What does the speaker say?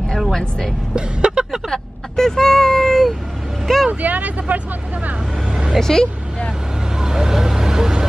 Every Wednesday. This hi. Go. Deanna's the first one to come out. Is she? Yeah.